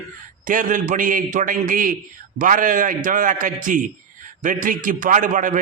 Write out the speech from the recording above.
தேர்தல் பணியை தொடங்கி பாரதிய ஜனதா கட்சி வெற்றிக்கு பாடுபட.